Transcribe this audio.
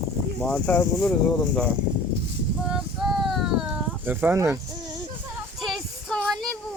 Mantar buluruz oğlum daha. Baba. Efendim? Kestane.